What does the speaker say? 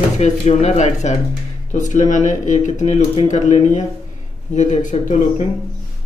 Face जोड़ना है right side. तो उसके लिए मैंने एक इतनी लूपिंग कर लेनी है, ये देख सकते हो लूपिंग।